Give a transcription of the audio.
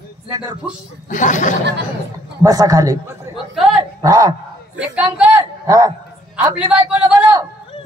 Lender फुस. बसा खाली. कर. हा. एक काम कर. हा. आपली बायकोला बोलाव.